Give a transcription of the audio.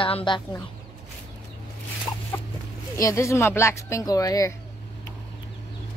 I'm back now. Yeah, this is my black Spingo right here.